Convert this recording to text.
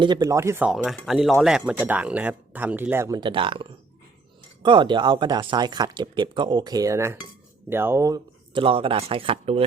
นี่จะเป็นล้อที่2นะ อันนี้ล้อแรกมันจะด่างนะครับทำที่แรกมันจะด่าง ก็เดี๋ยวเอากระดาษทรายขัดเก็บๆก็โอเคแล้วนะ เดี๋ยวจะลองเอากระดาษทรายขัดดูนะ